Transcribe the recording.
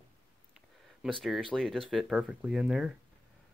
Mysteriously, it just fit perfectly in there.